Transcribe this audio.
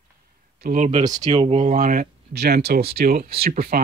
A little bit of steel wool on it, gentle steel, super fine.